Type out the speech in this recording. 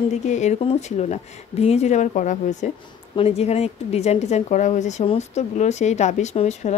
দিকে এরকমও ছিল না, ভেঙে চুরে আবার করা হয়েছে। মানে যেখানে একটু ডিজাইন টিজাইন করা হয়েছে সমস্তগুলো সেই রাবিশ মাবিশ ফেলা।